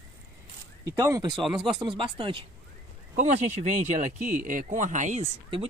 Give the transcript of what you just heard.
Então, pessoal, nós gostamos bastante. Como a gente vende ela aqui com a raiz, tem muita